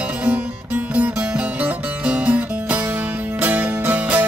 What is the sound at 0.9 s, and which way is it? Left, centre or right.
Music, right.